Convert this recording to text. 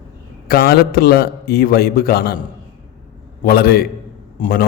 കാലത്തുള്ള ഈ വൈബ് കാണാൻ വളരെ മനോ.